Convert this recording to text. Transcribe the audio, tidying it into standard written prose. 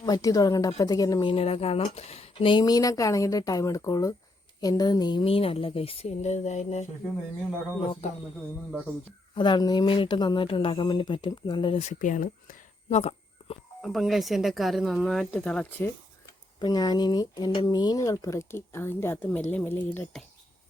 വറ്റി തുടങ്ങണ്ട, അപ്പോഴത്തേക്ക് എന്റെ മീനിടാം. കാരണം നെയ്മീനൊക്കെ ആണെങ്കിൽ ടൈം എടുക്കുള്ളൂ. എന്റെത് നെയ്മീനല്ല ഗൈസ്, എന്റെ അതിന്റെ ശരിക്കും നെയ്മീൻ ഉണ്ടാക്കുന്ന റെസിപ്പിയാണ്. നിങ്ങൾക്ക് നെയ്മീൻ ഉണ്ടാക്കാൻ അതാണ് നെയ്മീനിട്ട് നന്നായിട്ട് ഉണ്ടാക്കാൻ വേണ്ടി പറ്റും. നല്ല റെസിപ്പിയാണ്, നോക്കാം. അപ്പം ഗൈസ്, എന്റെ കറി നന്നായിട്ട് തിളച്ച്. അപ്പം ഞാനിനി എന്റെ മീനുകൾ പെറുക്കി അതിന്റെ അകത്ത് മെല്ലെ മെല്ലെ ഇടട്ടെ.